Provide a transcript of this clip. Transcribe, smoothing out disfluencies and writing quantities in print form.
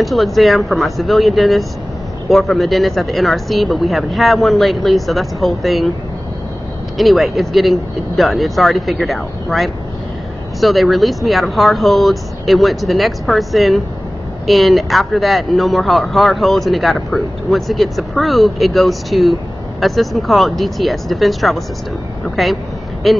Dental exam from my civilian dentist or from the dentist at the NRC, but we haven't had one lately, so that's the whole thing. Anyway, it's getting done. It's already figured out, right? So they released me out of hard holds. It went to the next person, and after that, no more hard holds, and it got approved. Once it gets approved, it goes to a system called DTS, Defense Travel System, okay? In